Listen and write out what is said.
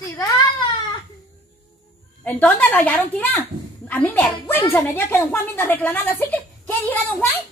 Tirada. ¿En dónde la hallaron tirada? A mí vergüenza me dio que don Juan vino a reclamar así que, ¿qué dirá don Juan?